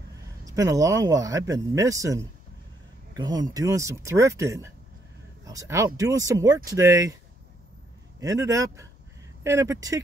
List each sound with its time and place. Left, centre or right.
0.5 s speech: centre
8.2 s speech: centre